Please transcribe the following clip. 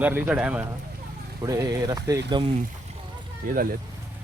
गारलीचा dam आहे हा. थोडे रस्ते एकदम हे झालेत.